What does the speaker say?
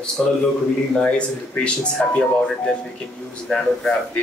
It's gonna look really nice and the patient's happy about it, then we can use nanograft